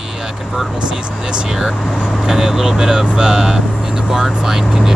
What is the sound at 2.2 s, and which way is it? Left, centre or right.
Speech, centre.